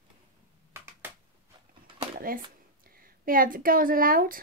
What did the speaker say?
Like this. We have Girls Aloud.